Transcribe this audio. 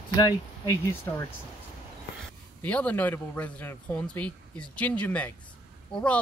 Today, a historic site. The other notable resident of Hornsby is Ginger Meggs, or rather